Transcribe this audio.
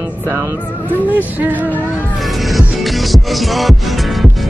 Sounds delicious.